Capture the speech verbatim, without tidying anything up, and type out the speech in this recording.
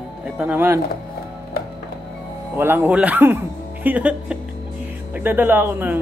Ito naman. Walang ulam. Nagdadala ako ng